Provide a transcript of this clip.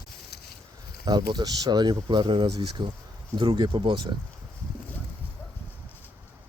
Albo też szalenie popularne nazwisko, drugie po Bose.